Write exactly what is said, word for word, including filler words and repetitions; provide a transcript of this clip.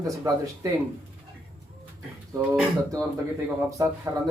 Si Brother Sting. So, dato nga dagiti ko kabsat, haran.